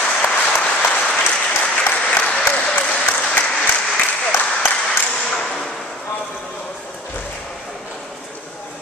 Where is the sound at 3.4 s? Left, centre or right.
Centre.